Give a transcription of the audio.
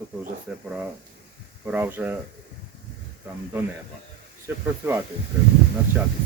То вже все пора вже там до неба. Ще працювати треба, навчатися.